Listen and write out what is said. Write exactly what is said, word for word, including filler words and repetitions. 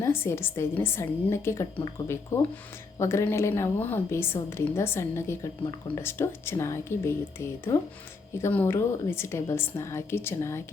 ಸೇರಿಸ್ತಾ ಇದ್ದೀನಿ. ಸಣ್ಣಕ್ಕೆ ಕಟ್ ಮಾಡ್ಕೋಬೇಕು. ಒಗ್ಗರಣೆಲೆ ನಾವು ಬೇಯಿಸೋದ್ರಿಂದ ಸಣ್ಣಗೆ ಕಟ್ ಮಾಡಿಕೊಂಡಷ್ಟು ಚೆನ್ನಾಗಿ ಬೇಯುತ್ತೆ ಇದು. ಈಗ ಮೂರು ವೆಜಿಟೇಬಲ್ಸ್ನ ಹಾಕಿ ಚೆನ್ನಾಗಿ.